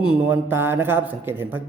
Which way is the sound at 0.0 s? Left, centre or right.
Centre.